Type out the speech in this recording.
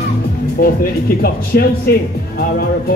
4:30 kick-off. Chelsea are our opponents.